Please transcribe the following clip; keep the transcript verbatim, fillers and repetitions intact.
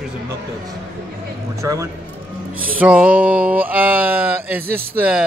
And Milk Duds. Want to try one? So, uh, is this the